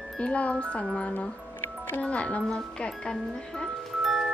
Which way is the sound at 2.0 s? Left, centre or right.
Left.